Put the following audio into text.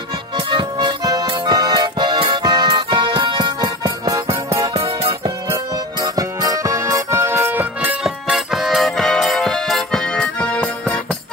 (no speech)